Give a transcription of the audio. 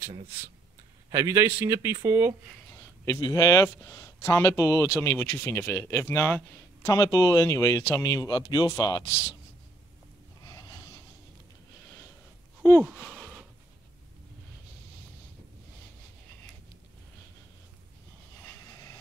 Have you guys seen it before? If you have, comment below and tell me what you think of it. If not, comment below anyway to tell me your thoughts. Whew.